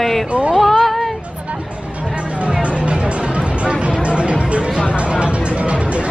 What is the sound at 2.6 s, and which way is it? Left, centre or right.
Music, right.